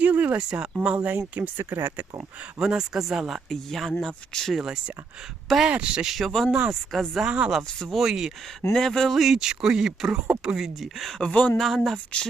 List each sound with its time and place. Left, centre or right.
0.0 s a sound: right
0.3 s speech: centre
0.9 s speech: right
2.4 s speech: centre
3.5 s speech: centre
4.5 s speech: centre
6.1 s speech: centre
6.5 s speech: centre
6.9 s speech: centre
7.3 s speech: centre
7.9 s speech: centre
8.7 s speech: centre
11.2 s speech: centre
11.5 s speech: centre